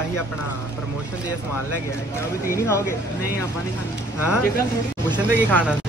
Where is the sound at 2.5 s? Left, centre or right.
Centre.